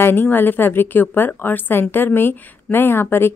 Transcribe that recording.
lining वाले fabric के ऊपर और सेंटर में मैं यहाँ पर एक